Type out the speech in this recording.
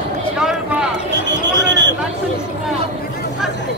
열과 불을 맞춰주시고.